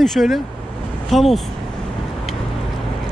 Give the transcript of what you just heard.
Şöyle. Tam olsun.